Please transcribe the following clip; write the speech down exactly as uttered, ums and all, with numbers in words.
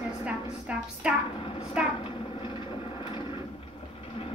Stop, stop, stop, stop.